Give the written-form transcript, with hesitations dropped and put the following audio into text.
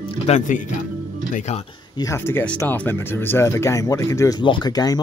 I don't think you can. No, you can't. You have to get a staff member to reserve a game. What they can do is lock a game.